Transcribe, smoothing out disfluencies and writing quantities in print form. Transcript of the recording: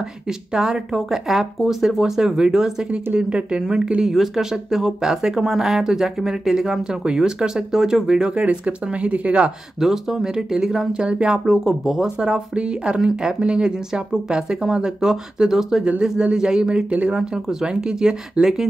Star talk app को सिर्फ और सिर्फ वीडियोस देखने के लिए, इंटरटेनमेंट के लिए यूज़ कर सकते हो। पैसे कमाना है तो जाके मेरे टेलीग्राम चैनल को यूज़ कर सकते हो, जो वीडियो के डिस्क्रिप्शन में ही दिखेगा। दोस्तों मेरे टेलीग्राम चैनल पे आप लोगों को बहुत सारा free earning app मिलेंगे जिनसे आप लोग पैसे कमा सकते हो। तो दोस्तों जल्दी से जल्दी जाइए मेरे टेलीग्राम चैनल को ज्वाइन कीजिए। लेकिन